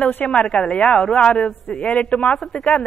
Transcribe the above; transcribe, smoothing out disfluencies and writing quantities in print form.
விஷயமா இருக்காது இல்லையா? ஒரு 6, 7, 8 மாசத்துக்கு அந்த